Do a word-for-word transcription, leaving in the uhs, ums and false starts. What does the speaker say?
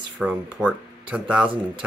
From port ten thousand and ten.